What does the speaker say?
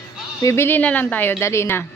Bibili na lang tayo, dali na.